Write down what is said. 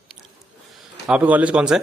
आपका कॉलेज कौन सा है?